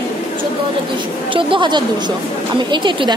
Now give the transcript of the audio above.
14,200। 14,200। আমি এটা একটু।